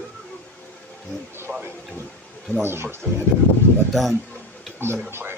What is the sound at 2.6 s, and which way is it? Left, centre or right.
Speech, right.